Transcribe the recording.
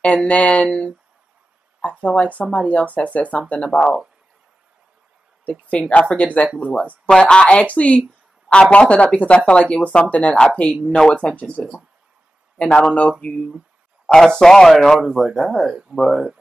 And then I feel like somebody else had said something about the finger. I forget exactly what it was. But I brought that up because I felt like it was something that I paid no attention to. And I don't know if you... I saw it and I was just like, that, but...